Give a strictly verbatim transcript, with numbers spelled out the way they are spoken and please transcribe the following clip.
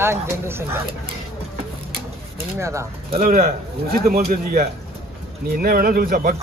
இந்த ஜென்ரேஷன்ல உண்மையாதான். தலைவரே, ஒரு விஷயத்தை முதல்ல தெரிஞ்சுக்க. நீ என்ன வேணாலும் சொல்லு சார். பக்தி.